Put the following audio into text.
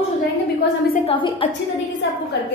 हो जाएंगे because हम इसे काफी अच्छे तरीके से आपको करके।